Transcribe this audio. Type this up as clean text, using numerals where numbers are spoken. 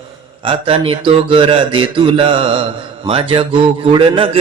आता नेतो ग राधे तुला माझ्या गोकुळ नगर.